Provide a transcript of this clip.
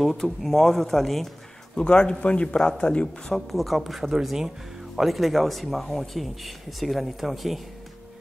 O móvel tá ali, lugar de pano de prato tá ali, só colocar o puxadorzinho. Olha que legal esse marrom aqui, gente, esse granitão aqui.